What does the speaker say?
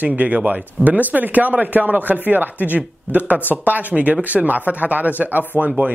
جيجا بايت. بالنسبة للكاميرا، الكاميرا الخلفية راح تجي بدقة 16 ميجا بكسل مع فتحه عدسة f1.